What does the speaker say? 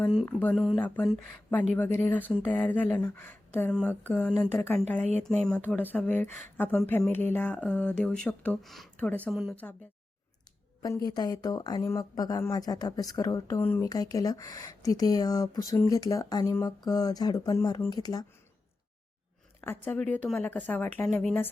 बनवून आपण भांडी वगैरे घासून तयार झालं ना, तर मग नंतर कंटाळा येत नाही. मग थोडासा वेळ आपण फॅमिलीला देऊ शकतो. थोडंसं मुन्नूचा अभ्यास पण घेता येतो. आणि मग बघा, माझा आता अभ्यास करवून मी काय केलं, तिथे पुसून घेतलं आणि मग झाडू पण मारून घेतला. आजचा व्हिडिओ तुम्हाला कसा वाटला? नवीन.